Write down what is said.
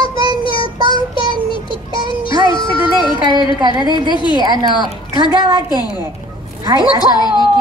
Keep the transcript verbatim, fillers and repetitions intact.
べにうどん県に来てに。はい、すぐね行かれるからね、ぜひあの香川県へ、はい、遊びに。